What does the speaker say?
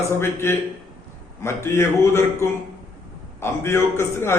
സഭയ്ക്ക് മറ്റ് യഹൂദർക്കും അന്തിയോക്കസ്.